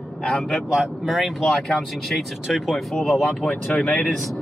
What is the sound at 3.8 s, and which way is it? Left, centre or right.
Speech, left.